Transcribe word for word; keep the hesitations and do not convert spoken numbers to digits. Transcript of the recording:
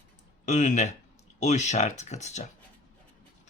Önüne o işareti katacağım.